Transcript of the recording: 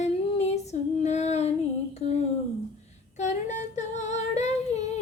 అన్ని సున్నా నీకు కరుణతోడ.